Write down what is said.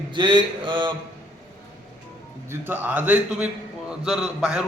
जे जिथं आजही तुम्ही जर बाहेर.